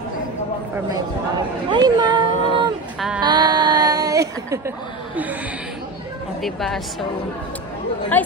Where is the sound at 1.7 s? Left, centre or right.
Centre.